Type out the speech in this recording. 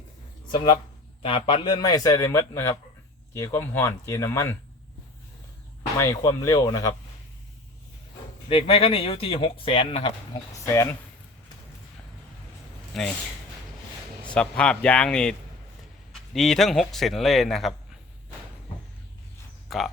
สำหรับหน้าปัดเลื่อนไม้ใส่ได้หมดนะครับ เจความร้อนเจน้ำมัน ไม่ความเร็วนะครับ เด็กไม่คันนี้อยู่ที่600,000นะครับ600,000นี่ สภาพยางนี่ ดีทั้ง6เส้นเลยนะครับ ก็